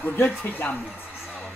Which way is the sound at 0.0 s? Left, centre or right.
Left.